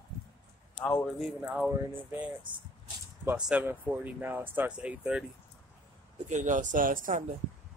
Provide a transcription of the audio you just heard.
Hour, leaving an hour in advance. About 7:40 now. It starts at 8:30. Look at it outside. It's kind of.